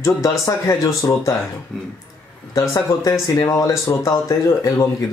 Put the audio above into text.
जो दर्शक है, जो श्रोता है, दर्शक होते हैं सिनेमा वाले, श्रोता होते हैं जो एल्बम की।